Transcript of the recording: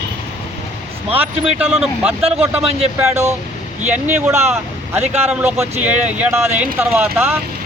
Smart మీటర్లను బద్దలు కొట్టమని చెప్పాడు. ఇవన్నీ కూడా అధికారంలోకి వచ్చి ఏడాది అయిన తర్వాత.